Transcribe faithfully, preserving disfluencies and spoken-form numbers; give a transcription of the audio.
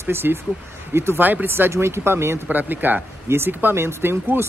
Específico e tu vai precisar de um equipamento para aplicar. E esse equipamento tem um custo.